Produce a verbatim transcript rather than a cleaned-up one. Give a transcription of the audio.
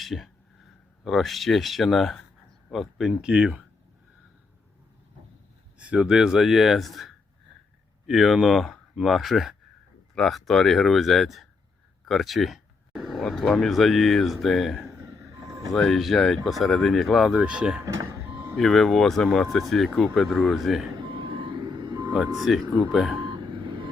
Розчищена від пеньків. Сюди заїзд. І воно наші тракторі грузять корчі. От вам і заїзди. Заїжджають посередині кладовища і вивозимо це ці купи, друзі. Оці купи.